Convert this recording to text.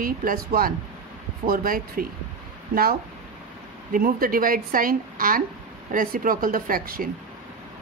Plus 1, 4 by 3. Now remove the divide sign and reciprocal the fraction.